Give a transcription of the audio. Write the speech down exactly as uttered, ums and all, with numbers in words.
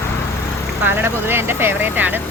പാലട പൊതുവേ എന്റെ ഫേവറേറ്റ് ആണ്.